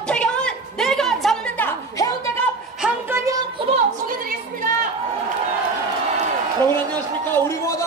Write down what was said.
태경은 내가 잡는다. 해운대갑 한근영 후보 소개드리겠습니다. 여러분 안녕하십니까. 우리공화당.